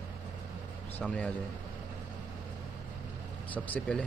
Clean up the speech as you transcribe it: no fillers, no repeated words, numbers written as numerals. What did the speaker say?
सामने आ जाए। सबसे पहले।